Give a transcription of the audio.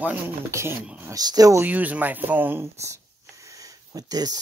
One camera. I still will use my phones with this.